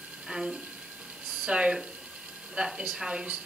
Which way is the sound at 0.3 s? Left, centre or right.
Centre.